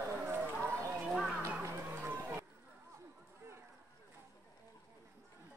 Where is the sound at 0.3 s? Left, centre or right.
Right.